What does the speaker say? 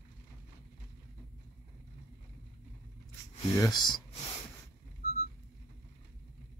Yes.